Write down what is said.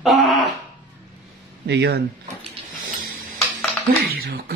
Ah! Ayan. Ay, Ginoo ko.